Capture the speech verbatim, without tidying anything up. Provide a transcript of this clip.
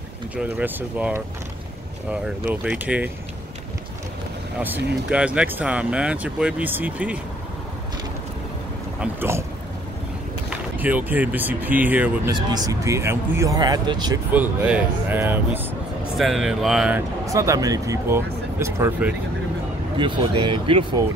Enjoy the rest of our, our little vacay. I'll see you guys next time, man. It's your boy B C P. I'm gone. Okay, okay, B C P here with Miss B C P, and we are at the Chick-fil-A, man. We standing in line. It's not that many people. It's perfect. Beautiful day, beautiful.